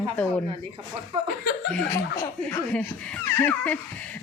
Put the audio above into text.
ตูน ดีครับ